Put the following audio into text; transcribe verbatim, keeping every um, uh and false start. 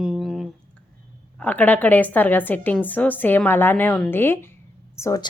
అక్కడక్కడ వేస్తారు కదా సెట్టింగ్స్, సేమ్ అలానే ఉంది. సో.